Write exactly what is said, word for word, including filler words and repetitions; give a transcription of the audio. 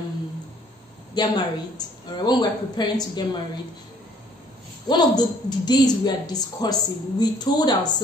Get married, all right, when we are preparing to get married, one of the, the days we are discussing, we told ourselves.